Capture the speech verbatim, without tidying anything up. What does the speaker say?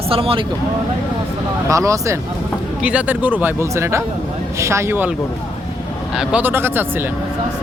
আসসালামু আলাইকুম, ভালো আছেন? কি জাতের গরু ভাই বলছেন এটা? শাহিওয়াল গরু। আহ, কত টাকা চাচ্ছিলেন?